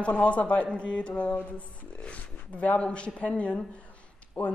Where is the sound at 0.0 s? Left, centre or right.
Left.